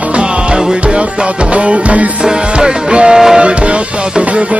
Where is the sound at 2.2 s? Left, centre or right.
Right.